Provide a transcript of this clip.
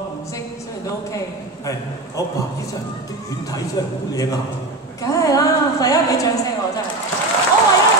紅色，雖然都 OK。係，好哇！呢真係啲遠睇真係好靚啊！梗係啦，大家俾掌聲我真係。我為咗。